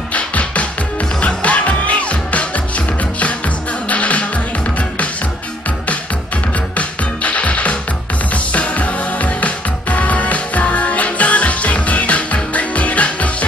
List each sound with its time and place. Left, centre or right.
0.1 s music: left
3.9 s music: left
6.8 s music: left